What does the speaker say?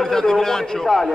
Di bilancio.